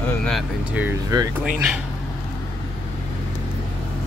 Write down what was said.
Other than that, the interior is very clean.